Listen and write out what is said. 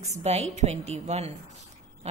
6 by 21.